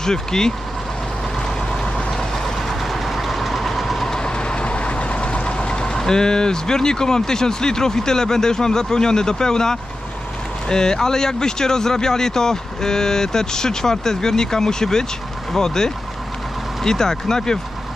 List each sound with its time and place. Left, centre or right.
0.0 s speech: centre
1.7 s vehicle: centre
2.8 s train: centre
4.1 s vehicle: left
5.9 s speech: centre